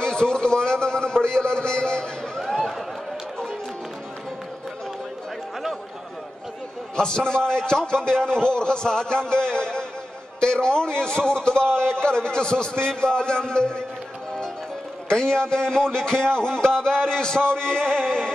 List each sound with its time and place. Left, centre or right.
0.0 s music: left
7.0 s a man's voice: centre
15.0 s a man's voice: centre